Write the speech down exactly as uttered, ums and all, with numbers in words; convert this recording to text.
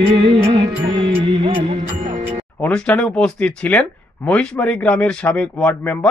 অনুষ্ঠানে উপস্থিত ছিলেন মহিষমারী গ্রামের সাবেক ওয়ার্ড মেম্বার।